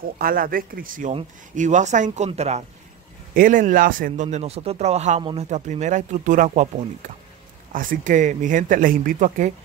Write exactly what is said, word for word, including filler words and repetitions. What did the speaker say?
A la descripción y vas a encontrar el enlace en donde nosotros trabajamos nuestra primera estructura acuapónica. Así que, mi gente, les invito a que